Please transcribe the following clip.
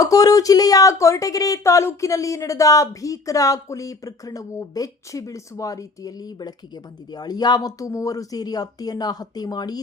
ತುಮಕೂರು ಜಿಲ್ಲೆಯ ಕೊರಟಗೆರೆ ತಾಲೂಕಿನಲ್ಲಿ ನಡೆದ ಭೀಕರ ಕೊಲೆ ಪ್ರಕರಣವು ಬೆಚ್ಚಿ ಬೀಳಿಸುವ ರೀತಿಯಲ್ಲಿ ಬೆಳಕಿಗೆ ಬಂದಿದೆ. ಅಳಿಯ ಮತ್ತು ಮೂವರು ಸೇರಿ ಅತ್ತೆಯನ್ನ ಹತ್ಯೆ ಮಾಡಿ.